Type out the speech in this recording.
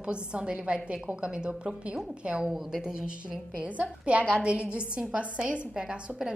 A composição dele vai ter cocamidopropil, que é o detergente de limpeza. pH dele de 5 a 6, um pH super